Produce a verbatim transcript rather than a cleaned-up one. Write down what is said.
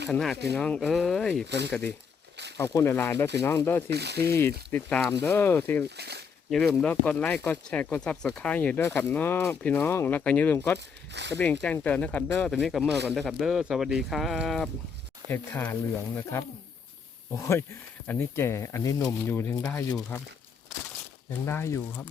ขนาดพี่น้องเอ้ยเพิ่นก็ดี ขอบคุณหลายๆเด้อพี่น้องเด้อที่ที่ติดตามเด้อที่ อย่าลืมเด้อกดไลค์กดแชร์กด subscribe ให้เด้อครับเนาะพี่น้องแล้วก็อย่าลืมกดกระดิ่งแจ้งเตือนนะครับเด้อตอนนี้ก็เมื่อก่อนเด้อครับเด้อสวัสดีครับเห็ดขาเหลืองนะครับ โอ้ยอันนี้แก่อันนี้หนุ่มอยู่ยังได้อยู่ครับ ยังได้อยู่ครับ